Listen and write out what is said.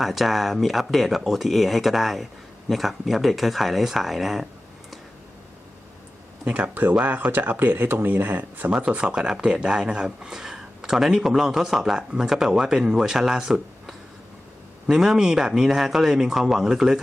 อาจจะมีอัปเดตแบบ OTA ให้ก็ได้นะครับ มีอัปเดตเครือข่ายไร้สายนะฮะ นะครับเผื่อว่าเขาจะอัปเดตให้ตรงนี้นะฮะ สามารถตรวจสอบการอัปเดตได้นะครับ ก่อนหน้านี้ผมลองทดสอบละ มันก็แปลว่าเป็นเวอร์ชันล่าสุด ในเมื่อมีแบบนี้นะฮะ ก็เลยมีความหวังลึกๆ